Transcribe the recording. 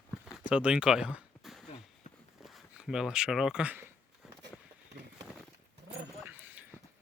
Це донька його. Кобила широка.